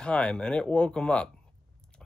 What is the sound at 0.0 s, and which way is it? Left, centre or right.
Speech, centre.